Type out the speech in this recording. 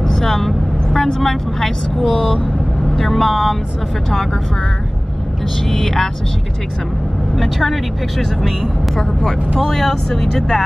Some friends of mine from high school, their mom's a photographer, and she asked if she could take some maternity pictures of me for her portfolio, so we did that.